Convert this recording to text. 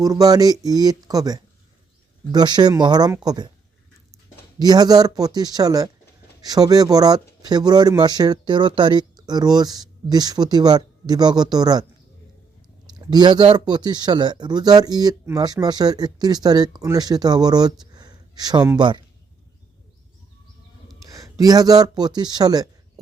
কুরবানি ঈদ কবে? 10শে মহরম কবে? 2025 সালে শবে বরাত ফেব্রুয়ারি মাসের 13 তারিখ রোজ বৃহস্পতিবার দিবাগত রাত। 2025 সালে রোজার ঈদ মার্চ মাসের 31 তারিখ অনুষ্ঠিত হবে রোজ সোমবার। 2025 সালে।